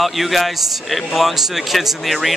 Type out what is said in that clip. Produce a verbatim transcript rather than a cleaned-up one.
You guys. It belongs to the kids in the arena.